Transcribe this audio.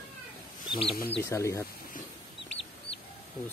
Teman-teman bisa lihat.